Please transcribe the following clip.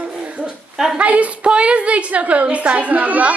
Dur. Hadi. Hadi Poyraz'ı da içine koyalım istersen abla.